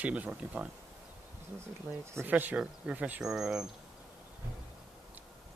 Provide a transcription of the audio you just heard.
Stream is working fine. This is late. Refresh your.